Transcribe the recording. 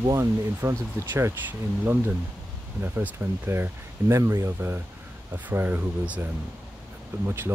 One in front of the church in London when I first went there, in memory of a friar who was much loved.